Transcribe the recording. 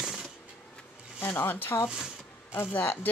And on top of that